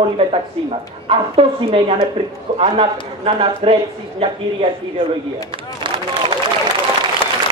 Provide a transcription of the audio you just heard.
Όλοι μεταξύ μας. Αυτό σημαίνει να ανατρέψεις μια κυρίαρχη ιδεολογία.